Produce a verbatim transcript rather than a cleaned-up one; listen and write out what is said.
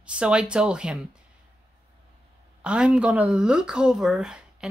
So I told him, I'm gonna look over.